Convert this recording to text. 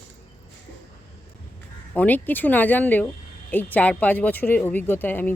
অনেক কিছু না জানলেও এই 4-5 বছরের অভিজ্ঞতায় আমি।